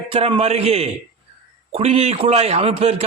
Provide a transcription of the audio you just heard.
சத்திரம் அருகே குடிநீர் குழாய் அமைப்பதற்கு.